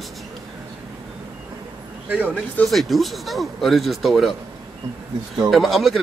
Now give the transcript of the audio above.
Hey, yo, niggas still say deuces though? Or they just throw it up? Just throw it up. I'm looking at